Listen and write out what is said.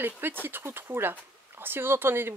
Les petits trous-trous là. Alors, si vous entendez du